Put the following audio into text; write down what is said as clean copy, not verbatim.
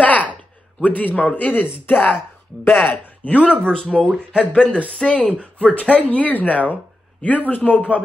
Bad with these models. It is that bad. Universe mode has been the same for 10 years now. Universe mode probably.